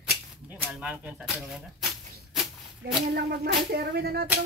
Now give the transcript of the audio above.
Hindi, mahal-mahal ko yan sa Ate Rowena. Ganyan lang magmahal si Erwin, ano, Ate?